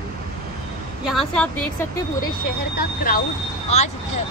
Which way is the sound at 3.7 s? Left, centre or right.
Centre.